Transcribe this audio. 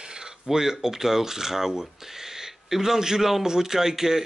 Word je op de hoogte gehouden. Ik bedank jullie allemaal voor het kijken.